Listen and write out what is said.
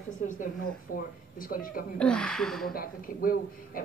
Officers, they're not for the Scottish Government, but I'm sure the Lord Advocate will.